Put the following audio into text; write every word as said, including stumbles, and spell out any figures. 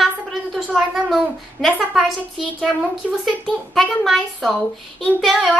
Passa protetor solar na mão, nessa parte aqui, que é a mão que você tem, pega mais sol. Então eu